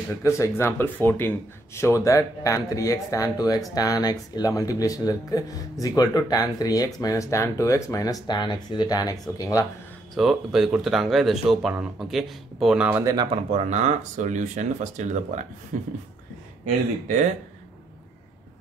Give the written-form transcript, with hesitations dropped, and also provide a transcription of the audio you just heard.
இருக்குது. So example 14, show that tan 3x, tan 2x, tan x எல்லாம் மல்டிப்ளேஷனில் இருக்குது, is equal to tan 3x minus tan 2x minus tan x. இது tan x, ஓகேங்களா? So இப்போ இது கொடுத்துட்டாங்க, இதை ஷோ பண்ணணும். ஓகே, இப்போது நான் வந்து என்ன பண்ண போகிறேன்னா சொல்யூஷன் ஃபஸ்ட் எழுத போகிறேன். எழுதிட்டு.